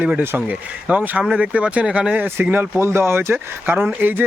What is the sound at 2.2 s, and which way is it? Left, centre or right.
Speech, right.